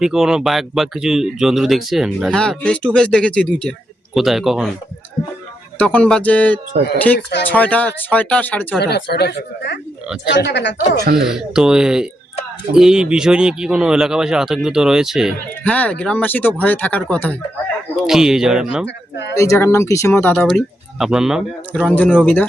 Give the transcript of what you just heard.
আপনি কোনো বাইক বা কিছু জন্তু দেখছেন আজকে? হ্যাঁ, face to face দেখেছি দুইটা। কোথায়, কখন? তখন বাজে ঠিক 6টা, 6টা, 6:30। আচ্ছা, তো এই বিষয় নিয়ে কি কোনো এলাকাবাসী আতঙ্কিত রয়েছে? হ্যাঁ, গ্রামবাসী তো ভয়ে থাকার কথা। কি এই জায়গাটার নাম? এই জায়গার নাম কিসিমত আদাবাড়ি। আপনার নাম? রঞ্জন রবিদাস।